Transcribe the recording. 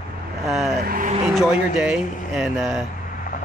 Enjoy your day, and